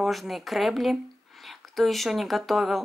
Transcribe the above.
Творожные кребли, кто еще не готовил.